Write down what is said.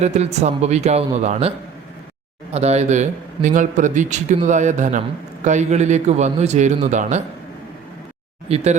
സംഭവിക്കാവുന്നതാണ്. അതായത് നിങ്ങൾ പ്രതീക്ഷിക്കുന്നതായ ധനം കൈകളിലേക്ക് വന്നു ചേരുന്നതാണ്. ഇത്തരത്തിൽ.